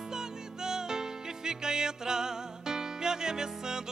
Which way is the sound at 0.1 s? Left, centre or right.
Right.